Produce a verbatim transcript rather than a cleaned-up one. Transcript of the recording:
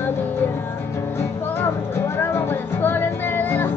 Mía. Como yo volaba con las corrientes de las.